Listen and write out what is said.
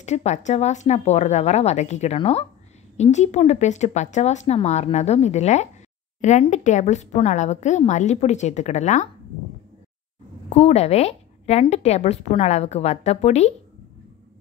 பச்சை வாசனை போகிறத வர வதக்கிக்கிடணும். இஞ்சி பூண்டு பேஸ்ட்டு பச்சை வாசனை மாறினதும் இதில் 2 டேபிள் ஸ்பூன் அளவுக்கு மல்லிப்பொடி சேர்த்துக்கிடலாம். கூடவே 2 டேபிள் ஸ்பூன் அளவுக்கு வத்தப்பொடி.